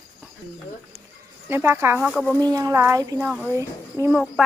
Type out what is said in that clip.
ในผ้าขาวเฮาก็บ่มีหยังหลายพี่น้องเอ้ยมีหมกปลา